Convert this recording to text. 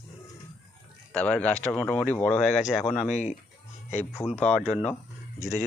তারপর গাছটা মোটামুটি বড় হয়ে গেছে। এখন আমি এই ফুল পাওয়ার জন্য 00।